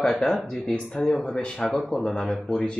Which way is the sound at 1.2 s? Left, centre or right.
Centre.